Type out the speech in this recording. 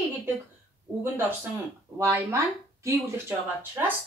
Гэдэг үгэнд орсон Y маань гийгүүлэгч байгаа учраас.